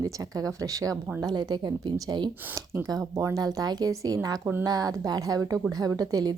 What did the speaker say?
చక్కగా ఫ్రెష్గా బోండాలు అయితే కనిపించాయి. ఇంకా బోండాలు తాగేసి నాకున్న అది బ్యాడ్ హ్యాబిటో గుడ్ హ్యాబిటో తెలియదు.